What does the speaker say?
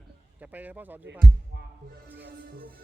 จะไปให้พ่อสอนสุพรรณ